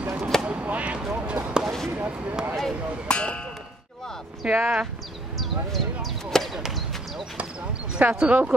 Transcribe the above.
Ja. Staat er ook.